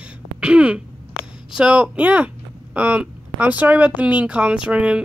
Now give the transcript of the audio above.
So, yeah. I'm sorry about the mean comments from him.